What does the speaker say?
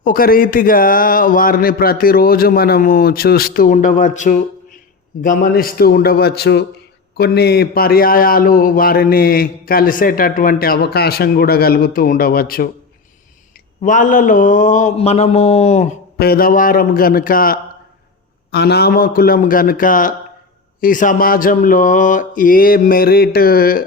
ఒక రీతిగా వారిని ప్రతిరోజు మనము చూస్తూ ఉండవచ్చు, గమనిస్తూ ఉండవచ్చు. కొన్ని పర్యాయాలు వారిని కలిసేటటువంటి అవకాశం కూడా కలుగుతూ ఉండవచ్చు. వాళ్ళలో మనము పేదవారం గనుక, అనామకులం గనుక, ఈ సమాజంలో ఏ మెరిట్.